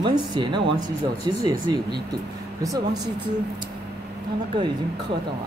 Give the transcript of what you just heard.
我们写那王羲之其实也是有力度，可是王羲之他那个已经刻到。